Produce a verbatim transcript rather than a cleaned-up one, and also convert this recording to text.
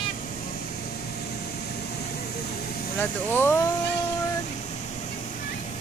Mula doon.